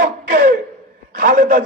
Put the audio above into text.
লোককে খালেদা।